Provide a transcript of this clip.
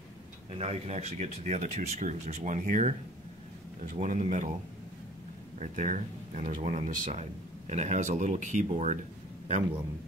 And now you can actually get to the other two screws. There's one here, there's one in the middle, right there, and there's one on this side. And it has a little keyboard emblem.